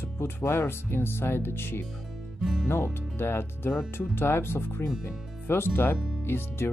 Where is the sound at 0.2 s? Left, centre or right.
Left.